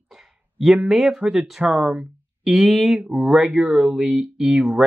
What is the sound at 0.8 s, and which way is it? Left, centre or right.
Speech, centre.